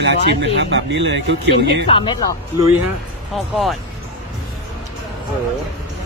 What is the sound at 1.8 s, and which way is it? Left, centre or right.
Speech, centre.